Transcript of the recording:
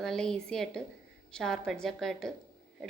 നല്ല ഈസി ആയിട്ട് ഷാർപ്പ് എഡ്ജൊക്കെ ആയിട്ട്.